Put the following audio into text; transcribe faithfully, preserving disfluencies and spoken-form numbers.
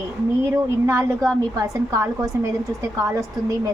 మీరు ఇన్నాళ్ళుగా మీ person call కోసం ఎదురు చూస్తే కాల్ వస్తుంది.